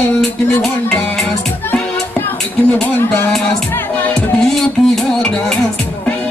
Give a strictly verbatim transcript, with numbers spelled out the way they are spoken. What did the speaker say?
Give me one dance, give me one dance. Baby, you do your dance.